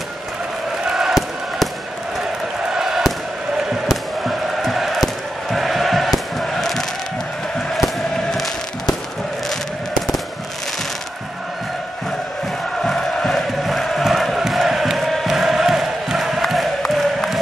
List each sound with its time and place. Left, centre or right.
0.8 s music: centre
2.7 s a sound: centre
3.5 s music: centre
12.8 s chant: centre